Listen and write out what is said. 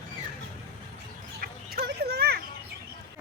ছবি তুলো না।